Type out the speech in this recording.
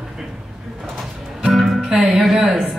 Okay, here goes.